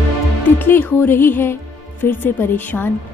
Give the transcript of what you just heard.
तितली हो रही है फिर से परेशान।